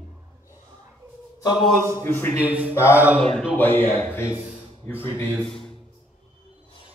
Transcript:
Suppose if it is parallel to y-axis, if it is